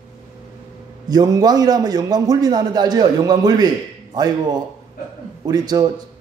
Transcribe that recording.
영광이라면 영광굴비 나는데 알죠? 영광굴비. 아이고, 우리 저.